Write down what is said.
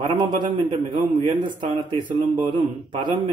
பரமபதம் என்ற மிகவும் உயர்ந்த ஸ்தானத்தை சொல்லும் போதும் பதம்.